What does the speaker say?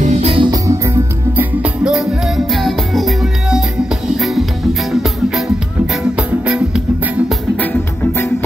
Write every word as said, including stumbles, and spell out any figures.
Don't let them fool you.